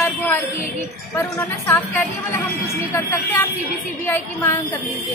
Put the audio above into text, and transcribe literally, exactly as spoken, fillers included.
गुहार किएगी, पर उन्होंने साफ कह दिया, बोले हम कुछ नहीं कर सकते, आप C B C B I की मांग कर लीजिए।